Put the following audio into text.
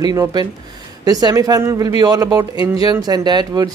Open. This semi-final will be all about engines, and that would